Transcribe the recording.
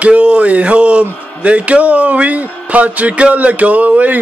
Going home, they're going, Portugal are going.